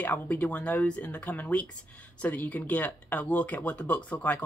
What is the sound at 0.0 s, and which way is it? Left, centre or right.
Speech, left.